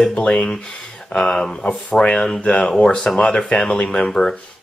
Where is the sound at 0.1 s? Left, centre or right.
Left.